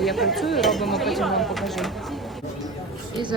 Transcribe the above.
Я працюю, робимо, потім вам покажу. І